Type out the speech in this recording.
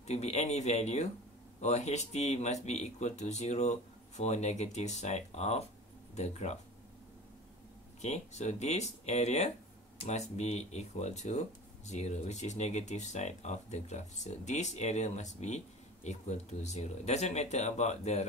to be any value, or HT must be equal to 0 for negative side of the graph. Okay, so this area must be equal to 0, which is negative side of the graph. So this area must be equal to 0. It doesn't matter about the